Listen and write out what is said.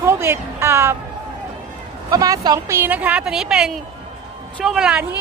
ควิด ประมาณ 2 ปีนะคะ ตอนนี้เป็น ช่วงเวลาที่